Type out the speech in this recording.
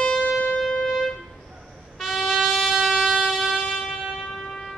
(no speech)